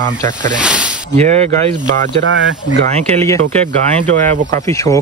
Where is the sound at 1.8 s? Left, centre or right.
Right.